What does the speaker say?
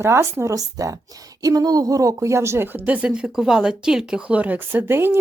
Прекрасно росте. І минулого року я вже дезінфікувала тільки хлоргексидинів.